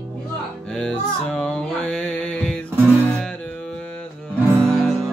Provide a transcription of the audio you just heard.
It's always better with a light.